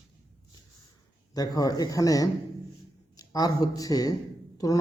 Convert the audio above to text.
দেখো, এখানে আর হচ্ছে তুলনা।